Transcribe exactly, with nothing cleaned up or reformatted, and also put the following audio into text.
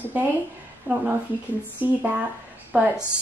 Today. I don't know if you can see that, but